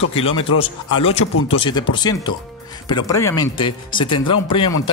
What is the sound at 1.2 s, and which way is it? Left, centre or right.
Speech, left.